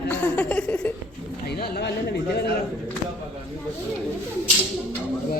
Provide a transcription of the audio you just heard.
അതിന് നല്ല കല്ലല്ലേ, വലിയ കല്ലല്ലേ.